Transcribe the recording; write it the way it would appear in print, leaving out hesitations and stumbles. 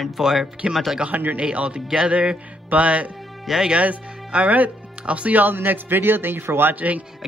104. Came out to like 108 altogether. But yeah, guys. All right. I'll see you all in the next video. Thank you for watching.